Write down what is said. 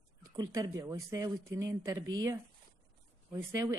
الكل تربيع ويساوي 2 تربيع ويساوي.